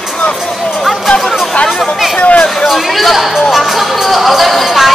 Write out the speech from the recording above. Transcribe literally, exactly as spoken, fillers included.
손잡으로 다리를 먼저 세워야 돼요. Blue 남성부 adult.